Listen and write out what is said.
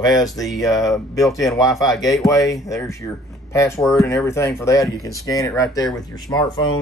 Has the built-in Wi-Fi gateway. There's your password and everything for that. You can scan it right there with your smartphone.